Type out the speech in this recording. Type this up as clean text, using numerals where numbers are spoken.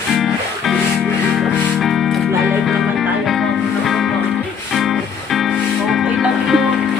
Nagla-live naman tayo kung ano. Okay lang yun.